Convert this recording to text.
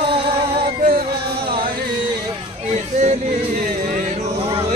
आए इसलिए।